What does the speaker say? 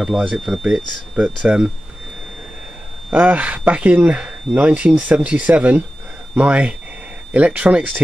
Cannibalise it for the bits, but back in 1977 my electronics